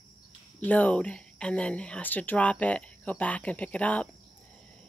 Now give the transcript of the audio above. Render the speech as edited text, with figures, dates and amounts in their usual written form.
load and then has to drop it, go back and pick it up.